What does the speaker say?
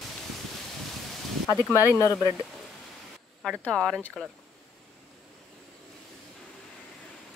அதுக்கு மேலே இன்னொரு பிரெட், அடுத்து ஆரஞ்சு கலர்.